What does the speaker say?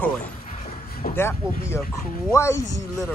That will be a crazy little.